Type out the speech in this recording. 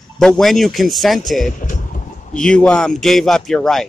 But when you consented, you gave up your right.